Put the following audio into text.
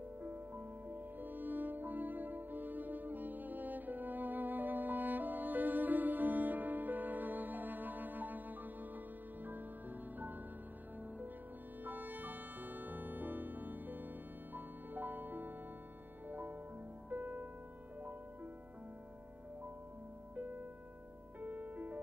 (no speech)